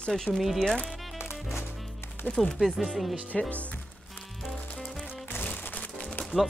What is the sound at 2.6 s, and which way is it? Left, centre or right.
Speech, centre.